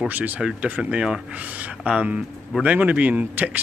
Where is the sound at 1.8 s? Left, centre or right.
Right.